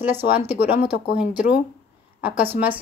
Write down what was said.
Silas wanti godhamu tokko hin jiru. Akkasumas.